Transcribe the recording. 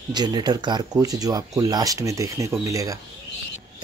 Generator car coach जो आपको last में देखने को मिलेगा।